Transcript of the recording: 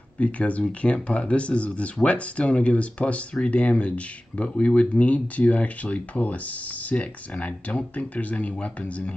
Because we can't put this whetstone will give us +3 damage, but we would need to actually pull a 6, and I don't think there's any weapons in